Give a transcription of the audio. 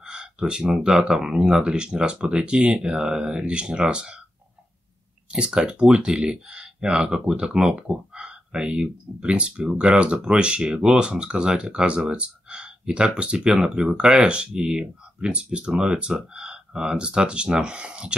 То есть иногда там не надо лишний раз подойти, лишний раз искать пульт или какую-то кнопку. И, в принципе, гораздо проще голосом сказать, оказывается. И так постепенно привыкаешь, и, в принципе, становится достаточно.